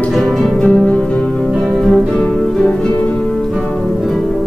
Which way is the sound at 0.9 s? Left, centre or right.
Centre.